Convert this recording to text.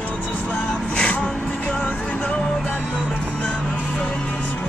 Just laugh along because we know that none of them ever felt this way.